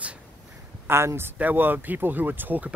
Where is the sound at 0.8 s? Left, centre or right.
Right.